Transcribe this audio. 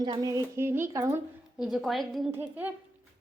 যে আমি আগে খেয়ে নিই, কারণ এই যে কয়েকদিন থেকে।